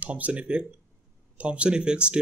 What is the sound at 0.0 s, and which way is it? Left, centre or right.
A man's voice, centre.